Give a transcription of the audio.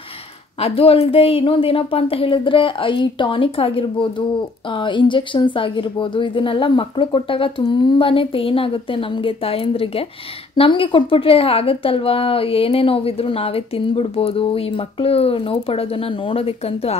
ಅದು ಅಲ್ಲದೆ ಇನ್ನೊಂದು ಏನಪ್ಪ ಅಂತ ಹೇಳಿದ್ರೆ, ಈ ಟಾನಿಕ್ ಆಗಿರ್ಬೋದು, ಇಂಜೆಕ್ಷನ್ಸ್ ಆಗಿರ್ಬೋದು, ಇದನ್ನೆಲ್ಲ ಮಕ್ಕಳು ಕೊಟ್ಟಾಗ ತುಂಬಾ ಪೇಯ್ನ್ ಆಗುತ್ತೆ ನಮಗೆ ತಾಯಂದ್ರಿಗೆ. ನಮಗೆ ಕೊಟ್ಬಿಟ್ರೆ ಆಗುತ್ತಲ್ವಾ, ಏನೇ ನೋವಿದ್ರು ನಾವೇ ತಿಂದ್ಬಿಡ್ಬೋದು. ಈ ಮಕ್ಕಳು ನೋವು ಪಡೋದನ್ನು ನೋಡೋದಕ್ಕಂತೂ.